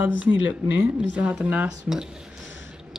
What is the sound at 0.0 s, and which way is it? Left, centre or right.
Speech, right.